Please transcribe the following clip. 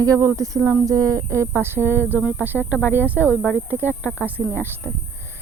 বলতেছিলাম যে এই পাশে জমির পাশে একটা বাড়ি আছে, ওই বাড়ির থেকে একটা কাশি নিয়ে আসতে।